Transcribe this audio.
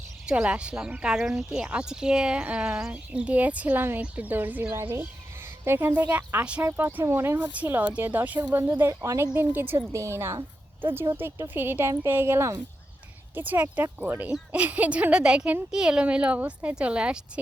চলে আসলাম। কারণ কি, আজকে গিয়েছিলাম একটু দর্জি বাড়ি। তো এখান থেকে আসার পথে মনে হচ্ছিল যে দর্শক বন্ধুদের অনেক দিন কিছু দিই না, তো যেহেতু একটু ফ্রি টাইম পেয়ে গেলাম কিছু একটা করি, এই জন্য দেখেন কি এলোমেলো অবস্থায় চলে আসছি।